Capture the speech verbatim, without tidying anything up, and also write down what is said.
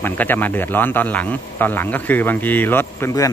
มันก็จะมาเดือดร้อนตอนหลังตอนหลังก็คือบางทีรถเพื่อนๆ